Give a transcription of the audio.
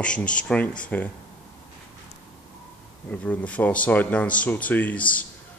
Russian strength here. Over on the far side, Nansouty's.